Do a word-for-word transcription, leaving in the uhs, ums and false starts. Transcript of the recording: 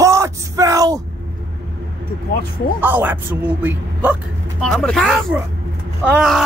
Parts fell. Did parts fall? Oh, absolutely. Look. I'm On the gonna camera. Ah.